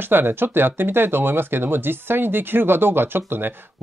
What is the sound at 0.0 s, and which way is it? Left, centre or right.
Speech, right.